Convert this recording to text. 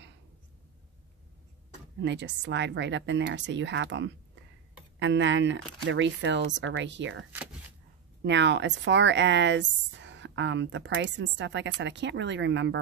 And they just slide right up in there so you have them. And then the refills are right here. Now, as far as the price and stuff, like I said, I can't really remember.